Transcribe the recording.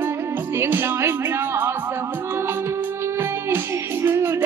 Tiếng nói nọ giống ai.